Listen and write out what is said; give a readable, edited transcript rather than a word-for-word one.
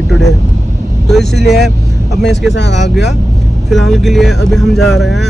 Today, तो इसीलिए अब मैं इसके साथ आ गया। फिलहाल के लिए अभी हम जा रहे हैं।